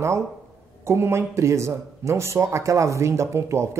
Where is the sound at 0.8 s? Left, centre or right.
Right.